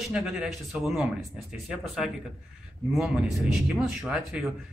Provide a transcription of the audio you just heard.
Negali reikšti savo nuomonės, nes teisėja pasakė, kad nuomonės reiškimas šiuo atveju.